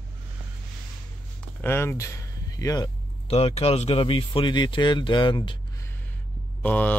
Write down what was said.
And yeah, the car is gonna be fully detailed and